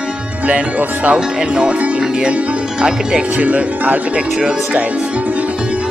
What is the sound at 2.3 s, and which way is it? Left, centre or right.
Speech, right.